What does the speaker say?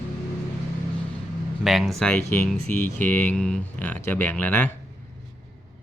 แบ่งใส่เข่งสี่เข่งจะแบ่งแล้วนะ